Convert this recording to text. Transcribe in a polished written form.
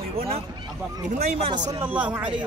Mubibona, intumwa y'Imana sallallahu alayhi.